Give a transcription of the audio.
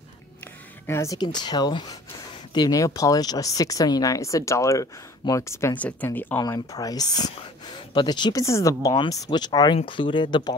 And as you can tell, the nail polish are $6.79. It's $1 more expensive than the online price. But the cheapest is the bombs, which are included. The